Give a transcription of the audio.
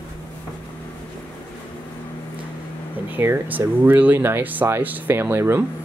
And here is a really nice sized family room.